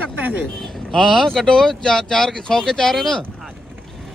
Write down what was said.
सकते हैं। हाँ हाँ, कटो, चार चार 100 के चार है ना।